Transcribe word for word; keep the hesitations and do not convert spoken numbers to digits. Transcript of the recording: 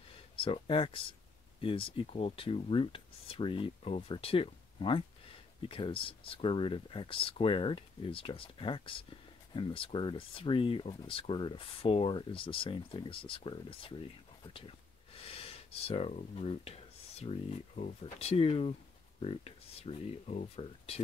So x is equal to root three over two. Why? Because square root of x squared is just x, and the square root of three over the square root of four is the same thing as the square root of three over two. So root three over two, root three over two.